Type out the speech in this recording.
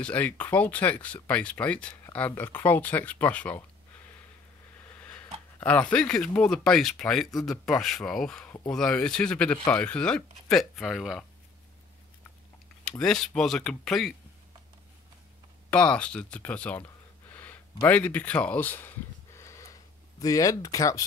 Is a Qualtex base plate and a Qualtex brush roll. And I think it's more the base plate than the brush roll, although it is a bit of both because they don't fit very well. This was a complete bastard to put on, mainly because the end caps